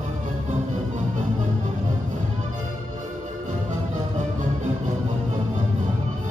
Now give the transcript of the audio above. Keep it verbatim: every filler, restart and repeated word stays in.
(no speech)